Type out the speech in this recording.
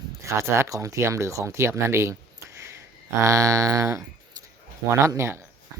ขาสตาร์ทของเทียมหรือของเทียบนั่นเอง หัวน็อตเนี่ย